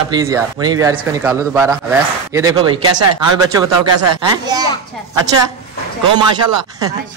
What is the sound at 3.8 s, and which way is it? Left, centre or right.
Speech, right.